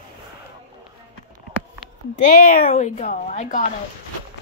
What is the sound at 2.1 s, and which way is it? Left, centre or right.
A woman's voice, left.